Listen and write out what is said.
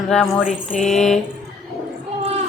மூடிட்டு.